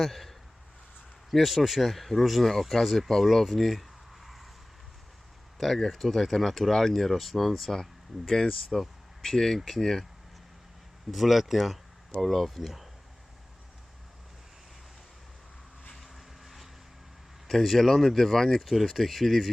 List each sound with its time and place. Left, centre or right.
0.0 s speech: centre
3.2 s a sound: centre
5.5 s speech: centre
11.1 s speech: centre
16.0 s vehicle: centre
17.5 s speech: centre
18.7 s speech: centre